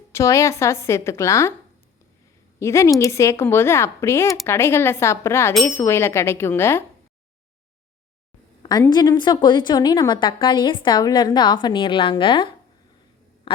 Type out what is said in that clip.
Soya sauce சேர்த்துக்கலாம். இதை நீங்கள் சேர்க்கும்போது அப்படியே கடைகளில் சாப்பிட்ற அதே சுவையில் கிடைக்குங்க. 5 நிமிஷம் கொதித்தோடனே நம்ம தக்காளியை ஸ்டவ்லேருந்து ஆஃப் பண்ணிடலாங்க.